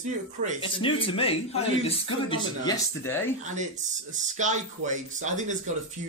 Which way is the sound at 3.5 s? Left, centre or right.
Centre.